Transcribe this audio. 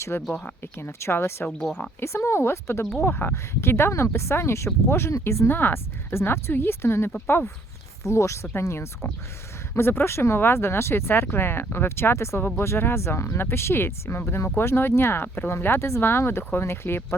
Бога, які навчалися у Бога, і самого Господа Бога, який дав нам Писання, щоб кожен із нас знав цю істину, не попав в ложь сатанінську. Ми запрошуємо вас до нашої церкви вивчати Слово Боже разом. Напишіть, ми будемо кожного дня преломляти з вами духовний хліб.